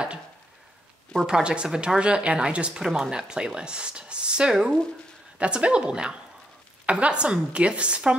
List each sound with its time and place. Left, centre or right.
1.2 s a woman's voice: centre